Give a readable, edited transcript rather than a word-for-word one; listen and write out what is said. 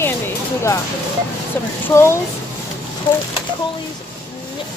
Candy. We got some Trolls, Trolleys.